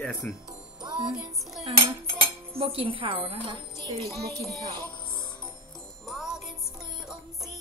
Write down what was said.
Essen. อ่ะบ่กินข้าวนะคะเดวิดบ่กินข้าว